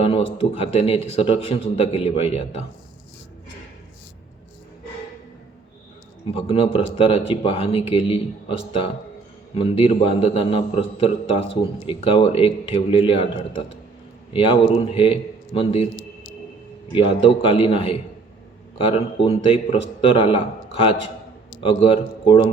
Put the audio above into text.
पुरावस्तू खात्याने याचे संरक्षणसुद्धा केले पाहिजे आता. भग्न प्रस्तराची पाहणी केली असता मंदिर बांधताना प्रस्तर तासून एकावर एक ठेवलेले आढळतात. यावरून हे मंदिर यादवकालीन आहे. कारण कोणत्याही प्रस्तराला खाच अगर कोळंब.